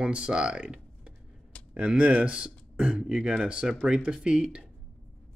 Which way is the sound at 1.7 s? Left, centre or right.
Right.